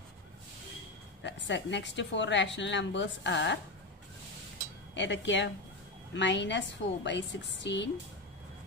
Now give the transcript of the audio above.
Next four rational numbers are ഏതൊക്കെയാ? -4 by 16.